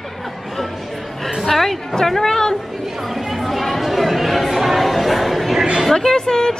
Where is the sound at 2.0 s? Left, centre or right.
Centre.